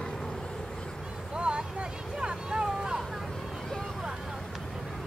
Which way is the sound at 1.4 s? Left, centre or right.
Right.